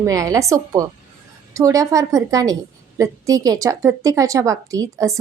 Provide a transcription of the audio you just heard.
मिळायला सोपं. थोड्याफार फरकाने प्रत्येकाच्या बाबतीत असं.